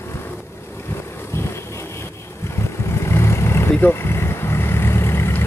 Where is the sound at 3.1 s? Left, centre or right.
Left.